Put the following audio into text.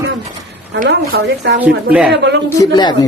ถ้าลองเข้าจักสามงวด คลิปแรก บ่ลงทุน คลิปแรกนี่